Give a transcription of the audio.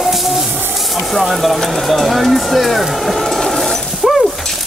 I'm trying, but I'm in the bug. No, you stay there. Woo!